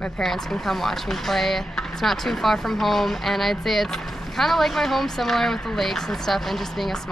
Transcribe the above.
My parents can come watch me play. It's not too far from home, and I'd say it's kind of like my home, similar with the lakes and stuff, and just being a small